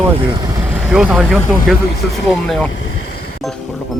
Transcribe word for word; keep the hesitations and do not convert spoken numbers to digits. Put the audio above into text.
와야 돼요. 여기서 한 시간 동안 계속 있을 수가 없네요. 올라갑니다.